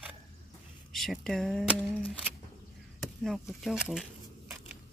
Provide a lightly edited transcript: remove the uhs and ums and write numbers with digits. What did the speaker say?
Sawv daws no kuv coj kuv.